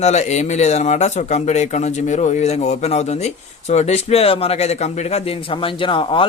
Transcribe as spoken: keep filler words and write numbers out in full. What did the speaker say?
అలా ఏమీ లేదనమాట. సో కంప్లీట్ ఇక్కడ నుంచి మీరు ఈ విధంగా ఓపెన్ అవుతుంది. సో డిస్ప్లే మనకైతే కంప్లీట్ గా దీనికి సంబంధించిన ఆల్.